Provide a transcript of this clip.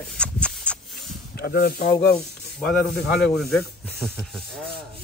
अब जरा ताऊ का बाजार रोटी खा ले देख।